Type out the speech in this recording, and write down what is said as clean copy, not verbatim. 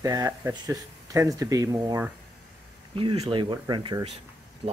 That's just tends to be more usually what renters.